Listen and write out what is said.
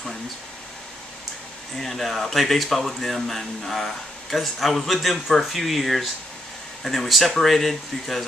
Twins. And I played baseball with them, and I was with them for a few years, and then we separated because